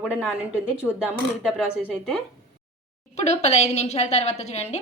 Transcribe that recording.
కూడా నానింటుంది. చూద్దాము మిగతా ప్రాసెస్ అయితే. ఇప్పుడు 15 నిమిషాల తర్వాత చూడండి.